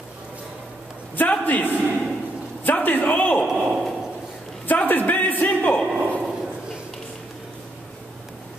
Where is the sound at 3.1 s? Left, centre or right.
Left.